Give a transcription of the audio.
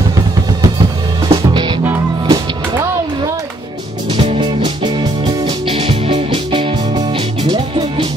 All right.